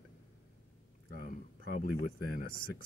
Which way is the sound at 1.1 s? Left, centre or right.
Left.